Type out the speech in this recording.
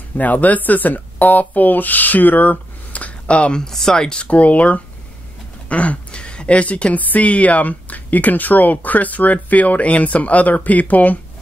Now this is an awful shooter, side-scroller. As you can see, you control Chris Redfield and some other people.